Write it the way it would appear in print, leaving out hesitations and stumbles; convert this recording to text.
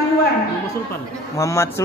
Muhammad Sulpan. Muhammad.